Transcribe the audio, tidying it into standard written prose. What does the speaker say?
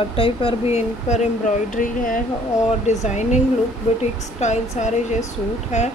पर भी इन पर एम्ब्रॉयडरी है और designing look boutique style सारे ये सूट है।